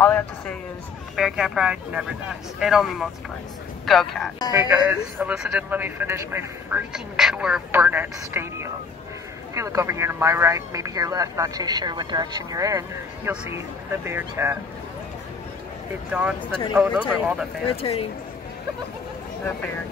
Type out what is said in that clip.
All I have to say is, Bearcat Pride never dies. It only multiplies. Go Cats. Hey guys, Alyssa didn't let me finish my freaking tour of Burnett Stadium. If you look over here to my right, maybe your left, not too sure what direction you're in, you'll see the Bearcat. It dons the... Oh, those are all the fans. Returning. The Bearcat.